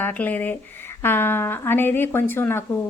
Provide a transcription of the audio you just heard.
రావట్లేదే అనేది కొంచెం నాకు.